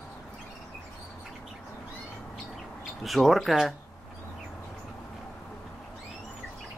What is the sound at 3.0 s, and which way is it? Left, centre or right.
Speech, centre.